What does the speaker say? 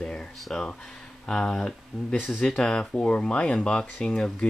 There. So this is it for my unboxing of